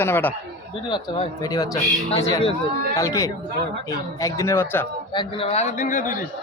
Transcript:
না বেটা? দুটি বাচ্চা ভাই। বেটি বাচ্চা। কালকে এই একদিনের বাচ্চা? একদিন, আগের দিন করে দুই দিন।